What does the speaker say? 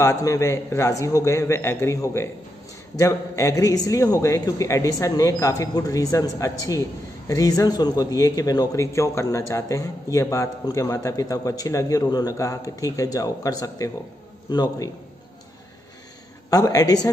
बात में वे राज़ी हो गए, वे एग्री हो गए। जब एग्री इसलिए हो गए क्योंकि एडिसन ने काफ़ी गुड रीजंस, अच्छी रीजंस उनको दिए कि वे नौकरी क्यों करना चाहते हैं। यह बात उनके माता पिता को अच्छी लगी और उन्होंने कहा कि ठीक है, जाओ, कर सकते हो नौकरी। अब एडिसन।